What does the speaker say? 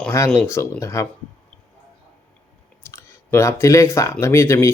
2510นะครับ ดูครับที่เลข3นะพี่จะมี